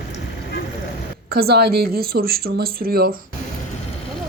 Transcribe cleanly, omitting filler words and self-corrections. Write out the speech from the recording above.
Kaza ile ilgili soruşturma sürüyor.